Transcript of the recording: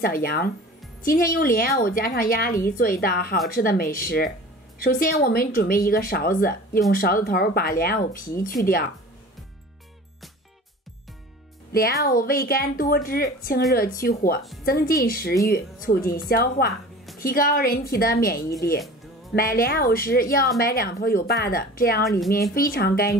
小杨，今天用莲藕加上鸭梨做一道好吃的美食。首先，我们准备一个勺子，用勺子头把莲藕皮去掉。莲藕味甘多汁，清热去火，增进食欲，促进消化，提高人体的免疫力。买莲藕时要买两头有把的，这样里面非常干。